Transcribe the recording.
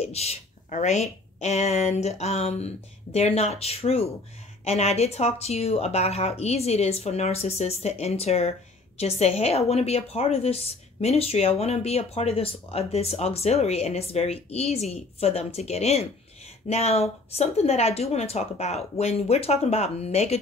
All right. And they're not true. And I did talk to you about how easy it is for narcissists to enter, just say, hey, I want to be a part of this ministry. I want to be a part of this auxiliary. And it's very easy for them to get in. Now, something that I do want to talk about when we're talking about mega